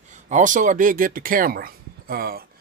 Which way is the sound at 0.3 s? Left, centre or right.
Right.